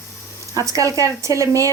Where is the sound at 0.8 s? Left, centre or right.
Right.